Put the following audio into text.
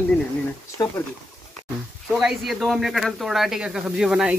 Stop कर दी। तो guys ये दो हमने कटहल तोड़ा है, ठीक है, इसका सब्जी बनाएगी।